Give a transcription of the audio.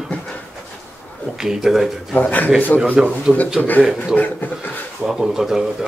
OK いただいたということでね。いや、でも本当にちょっとね、本当、和光の方々。